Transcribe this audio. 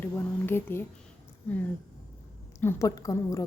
बनवून घेते. पटकन उरक.